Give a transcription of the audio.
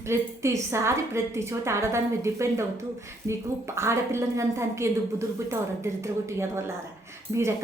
ప్రతిసారి ప్రతి చోట ఆడదాని మీద డిపెండ్ అవుతూ నీకు ఆడపిల్లని కంటానికి ఎందుకు బుద్ధులు పుట్టావు దరిద్రగొట్టి ఎదవల్లారా? మీరు.